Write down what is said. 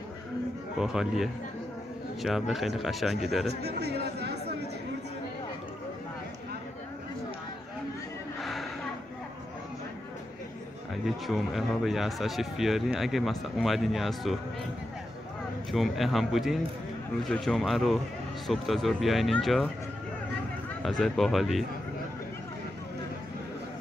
باحالیه، جو خیلی قشنگی داره. اگه جمعه ها به یزد تشریف بیارین، اگه مثلا اومدین یزد و جمعه هم بودین، روز جمعه رو صبح تا ظهر بیاین اینجا، فضای باحالی.